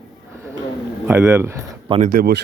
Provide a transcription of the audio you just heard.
Either পানিতে বসে।